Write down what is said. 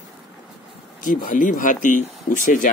की भली भांति उसे।